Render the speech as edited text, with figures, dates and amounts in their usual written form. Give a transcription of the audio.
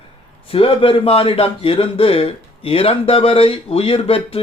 சிவபெருமானிடம் இருந்து இறந்தவரை உயிர் பெற்று